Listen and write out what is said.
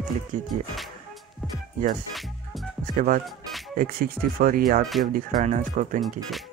Click कीजिए, yes. उसके बाद x64 ये RPF दिख रहा है ना, इसको ओपन कीजिए।